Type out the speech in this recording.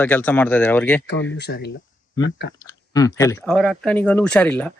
ಕೆಲಸ ಮಾಡ್ತಾ ಇದ್ದಾರೆ ಅವ್ರಿಗೆ. ಒಂದು ಹುಷಾರಿಲ್ಲ. ಹೇಳಿ. ಅವರ ಅಕ್ಕನಿಗೊಂದು ಹುಷಾರಿಲ್ಲ.